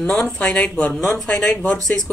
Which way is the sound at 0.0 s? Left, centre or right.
Left.